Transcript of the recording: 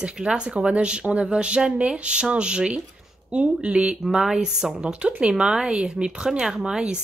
Circulaire, c'est qu'on ne va jamais changer où les mailles sont. Donc, toutes les mailles, mes premières mailles ici,